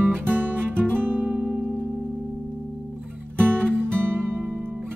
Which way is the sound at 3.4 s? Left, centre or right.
Right.